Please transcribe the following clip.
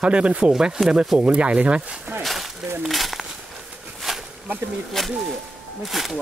เขาเดินเป็นฝูงไหมเดินเป็นฝูงมันใหญ่เลยใช่ไหม ไม่ครับเดิน มันจะมีตัวดื้อไม่กี่ตัว